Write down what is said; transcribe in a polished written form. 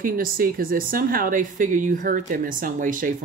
To see, because somehow they figure you hurt them in some way, shape, form.